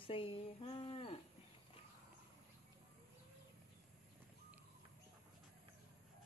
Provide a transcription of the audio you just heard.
4 5